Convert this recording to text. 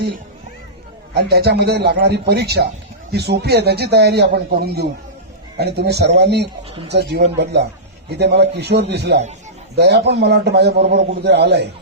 आणि त्याच्यामध्ये लागणारी परीक्षा ही सोपी आहे, त्याची तयारी आपण करून घेऊ आणि तुम्ही सर्वांनी तुमचं जीवन बदला. इथे मला किशोर दिसला, दया पण मला वाटतं माझ्या बरोबर कुठेतरी आलाय.